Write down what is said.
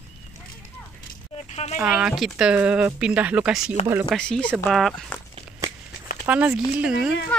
Kita pindah lokasi, ubah lokasi sebab panas gila.